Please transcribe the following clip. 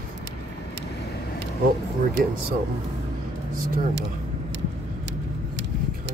Oh, we're getting something. It's starting to